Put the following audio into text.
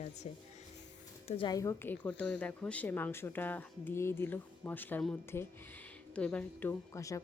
আছে। তো যাই হোক, এই করতে করতে দেখো সে মাংসটা দিয়েই দিল মশলার মধ্যে। তো এবার একটু কষা।